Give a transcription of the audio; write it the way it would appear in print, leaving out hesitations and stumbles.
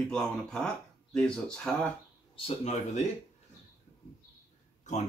Blown apart. There's its heart sitting over there. Kind